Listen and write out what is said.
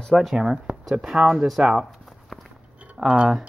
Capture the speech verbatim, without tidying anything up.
Sledgehammer to pound this out. Uh,